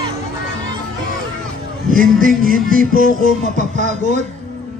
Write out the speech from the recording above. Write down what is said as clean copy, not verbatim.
Hinding hindi po ako mapapagod.